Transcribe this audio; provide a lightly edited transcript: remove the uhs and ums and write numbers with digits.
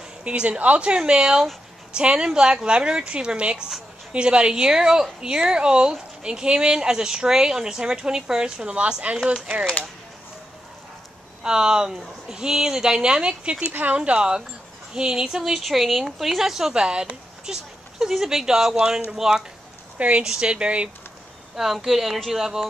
He's an altered male, tan and black Labrador Retriever mix. He's about a year old and came in as a stray on December 21st from the Los Angeles area. He's a dynamic 50-pound dog. He needs some leash training, but he's not so bad. Just because he's a big dog, wanting to walk, very interested, very good energy level.